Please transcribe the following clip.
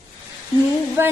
నువ్వ.